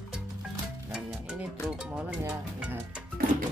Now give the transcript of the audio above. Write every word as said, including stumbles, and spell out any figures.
Dan yang ini truk molen ya, lihat.